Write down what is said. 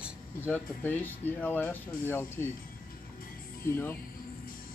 Is that the base, the LS, or the LT? Do you know?